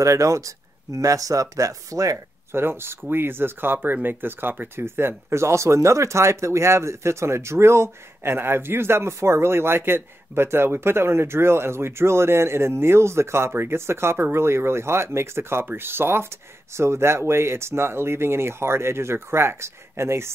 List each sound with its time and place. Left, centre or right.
0.0 s speech: right
2.5 s speech: right